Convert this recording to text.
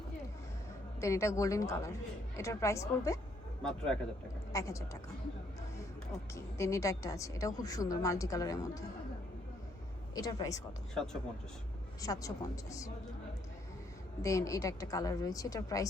দেন এটা golden colour, এটার price পড়বে মাত্র 1000 টাকা। 1000 টাকা। ওকে, দেন এটা একটা আছে, এটাও খুব সুন্দর মাল্টি কালারের মধ্যে। এটার প্রাইস কত? 750। 750। দেন এটা একটা কালার রয়েছে, এটার প্রাইস।